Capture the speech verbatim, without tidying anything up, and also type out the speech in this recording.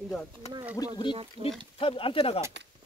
이제 우리 우리 우리 탑 안테나가.